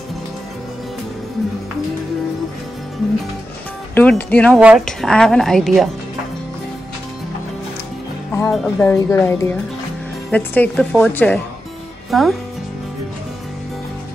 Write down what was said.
Dude, you know what? I have an idea. I have a very good idea. Let's take the 4 chair. Huh?